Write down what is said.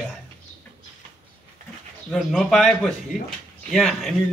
र नपाएपछि यहाँ हामी।